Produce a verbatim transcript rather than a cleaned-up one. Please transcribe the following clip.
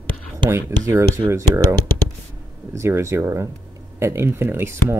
point zero zero zero zero zero, an infinitely small.